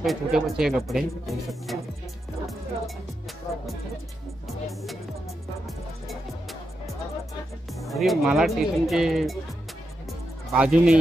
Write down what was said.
छोटे बच्चे के कपड़े देख सकते हैं। और ये मालाड स्टेशन के बाजू में।